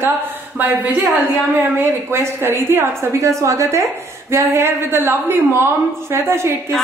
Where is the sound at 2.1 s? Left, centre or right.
Right.